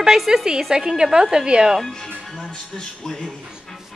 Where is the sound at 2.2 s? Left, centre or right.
Centre.